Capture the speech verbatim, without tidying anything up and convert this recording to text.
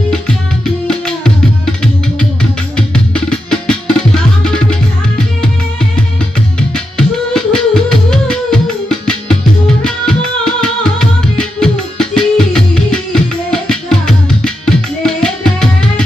কাঁদিয়া পোহাই। আমার জাগে শুধু পোড়া মনে বুক চিরে রে।